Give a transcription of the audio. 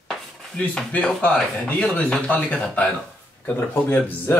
plus b au carré. هذه هي ال résultat اللي كتعطينا، كنربحو بها بزاف.